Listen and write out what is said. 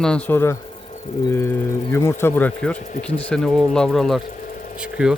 Ondan sonra yumurta bırakıyor. İkinci sene o lavralar çıkıyor.